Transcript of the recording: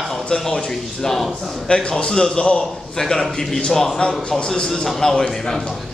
考症候群，你知道吗？哎，考试的时候整个人皮皮剉，那考试失常，那我也没办法。